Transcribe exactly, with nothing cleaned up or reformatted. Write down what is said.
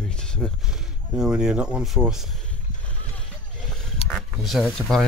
Nowhere near, not one fourth. Was out to buy.